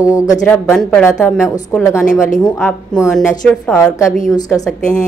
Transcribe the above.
गजरा बन पड़ा था, मैं उसको लगाने वाली हूँ। आप नेचुरल फ्लावर का भी यूज़ कर सकते हैं।